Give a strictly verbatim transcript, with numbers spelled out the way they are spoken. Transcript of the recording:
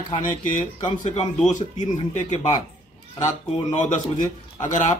खाने के कम से कम दो से तीन घंटे के बाद रात को नौ दस बजे अगर आप।